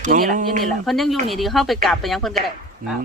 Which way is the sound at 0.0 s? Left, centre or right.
Right.